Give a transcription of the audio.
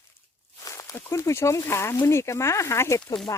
คุณผู้ชมค่ะมื้อนี้ก็มาหาเห็ดเผิ่งหวาน